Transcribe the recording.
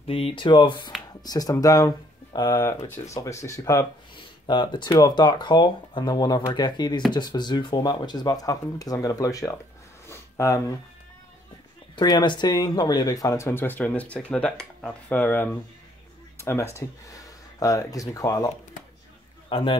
The 2 of System Down, which is obviously superb. The 2 of Dark Hole and the 1 of Raigeki. These are just for Zoo format, which is about to happen because I'm going to blow shit up. 3 MST, not really a big fan of Twin Twister in this particular deck. I prefer MST. It gives me quite a lot. And then